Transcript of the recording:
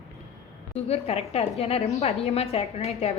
Sugar கரெக்டாக இருக்குது. ஏன்னா ரொம்ப அதிகமாக சேர்க்கணுமே தேவை.